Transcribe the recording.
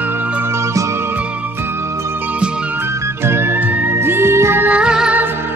Dialah.